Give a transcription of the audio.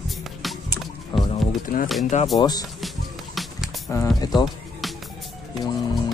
Oh, nahugot na natin. Tapos, ito, yung